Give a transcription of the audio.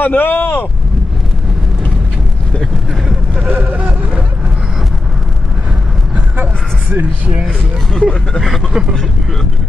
Non! C'est chiant, ça.